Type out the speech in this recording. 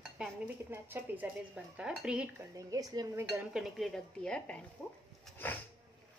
Pan में भी कितना अच्छा पिज़्ज़ा बेस बनता है। प्रीहीट कर लेंगे, इसलिए हमने गर्म करने के लिए रख दिया है पैन को।